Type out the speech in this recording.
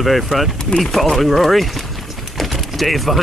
The very front, me following Rory, Dave behind.